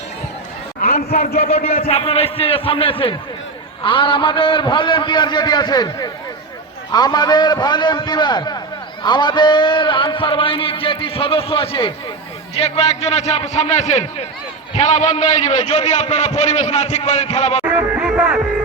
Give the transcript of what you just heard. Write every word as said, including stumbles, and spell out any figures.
Answer যতটি আছে আপনারা স্টেজের সামনে আছেন, আর আমাদের ভলেন্টিয়ার যেটি আছেন, আমাদের ভলেন্টিয়ার, আমাদের আনসার বাহিনীর যেটি সদস্য আছে, যে কয়েকজন আছে আপনার সামনে আছেন, খেলা বন্ধ হয়ে যাবে যদি আপনারা পরিবেশ না ঠিক করেন, খেলা বন্ধ।